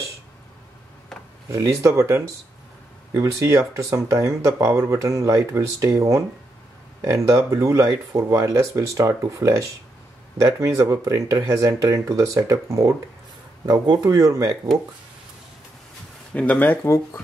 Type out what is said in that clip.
Release the buttons. You will see after some time the power button light will stay on and the blue light for wireless will start to flash. That means our printer has entered into the setup mode. Now go to your MacBook. In the MacBook,